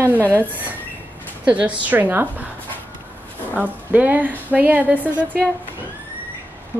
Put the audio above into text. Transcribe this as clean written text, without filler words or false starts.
10 minutes to just string up there. But yeah, this is it here.